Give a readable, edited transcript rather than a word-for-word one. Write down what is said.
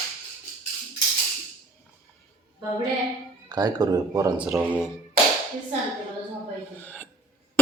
बाबड्या. काय करूया पोरांचं राव मी? तेच सांगते, मला झोपायचं.